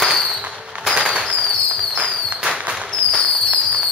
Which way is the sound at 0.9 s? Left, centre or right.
Right.